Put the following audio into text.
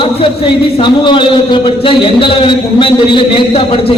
WhatsApp செய்தி சமூக வலைதளத்தில் படிச்ச எந்த அளவு எனக்கு உண்மைன்னு தெரியல, நேத்தா படிச்ச.